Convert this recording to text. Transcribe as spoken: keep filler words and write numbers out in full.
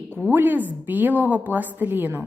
Кулі з білого пластиліну.